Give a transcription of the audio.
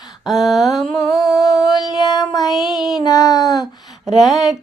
అమూల్యమైన.